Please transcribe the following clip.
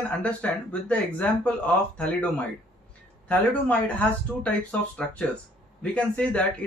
Understand with the example of thalidomide. Thalidomide has two types of structures. We can say that